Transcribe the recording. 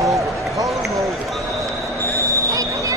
Over. Call him over.